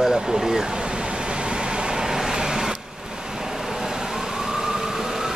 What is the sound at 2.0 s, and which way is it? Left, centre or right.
Vehicle, centre.